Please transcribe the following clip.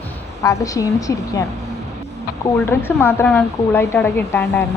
ആകെ ക്ഷീണിച്ചിരിക്കുകയാണ്. Cool drinks മാത്രമാണ് കൂളായിട്ട് അവിടെ കിട്ടാണ്ടായിരുന്നത്.